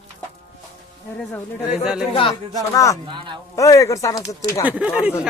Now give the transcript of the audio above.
শোনা, ওই একর চানাচুর তুই খা।